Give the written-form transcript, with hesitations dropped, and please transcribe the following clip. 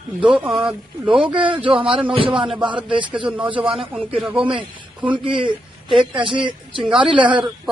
दो लोगों के जो हमारे नौजवान है, भारत देश के जो नौजवान है, उनकी रगों में खून की एक ऐसी चिंगारी लहर।